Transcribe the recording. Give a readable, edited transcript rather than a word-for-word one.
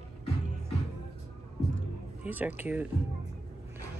These are cute.